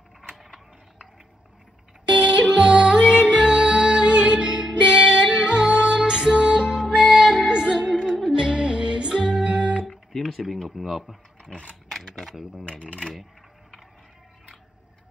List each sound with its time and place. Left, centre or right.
2.0 s music: right
9.8 s speech: centre
11.4 s speech: left
11.9 s camera: centre
13.1 s a sound: centre